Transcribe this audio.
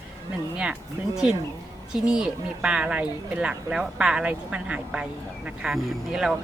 หนึ่งเนี่ยพื้นถิ่นที่นี่มีปลาอะไรเป็นหลักแล้วปลาอะไรที่มันหายไปนะคะนี่เรา